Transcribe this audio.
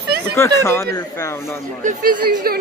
Look what Connor found online. The physics don't.